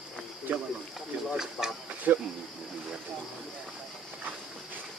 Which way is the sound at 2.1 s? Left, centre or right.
Right.